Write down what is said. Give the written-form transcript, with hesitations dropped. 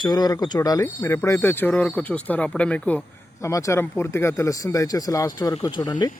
చివరి వరకు చూడాలి. మీరు ఎప్పుడైతే చివరి వరకు చూస్తారో అప్పుడే మీకు సమాచారం పూర్తిగా తెలుస్తుంది. దయచేసి లాస్ట్ వరకు చూడండి.